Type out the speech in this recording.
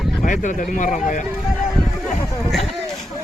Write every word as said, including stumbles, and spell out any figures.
பயத்தில் தடுமாறுறான் பையன்.